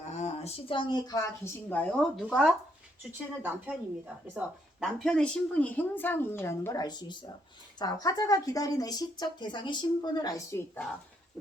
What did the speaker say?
시장에 가 계신가요? 누가? 주체는 남편입니다. 그래서 남편의 신분이 행상인이라는 걸 알 수 있어요. 자, 화자가 기다리는 시적 대상의 신분을 알 수 있다.